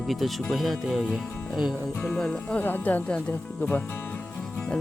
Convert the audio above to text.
먹이도 주고 해야 돼요, 얘. 에휴, 일로 일로. 안돼, 안돼, 안돼. 이거 봐.